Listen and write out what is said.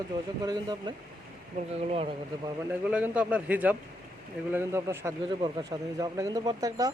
যোগাযোগ করে কিন্তু আপনি বোরকাগুলো অর্ডার করতে পারবেন। এগুলো কিন্তু আপনার হিজাব, এগুলো কিন্তু আপনার 7 গজের বোরকার সাথে হিজাব। আপনার কিন্তু প্রত্যেকটা।